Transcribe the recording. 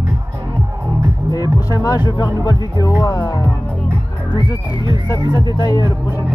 Et prochainement, je vais faire une nouvelle vidéo. Je vous explique ça plus en détail le prochain.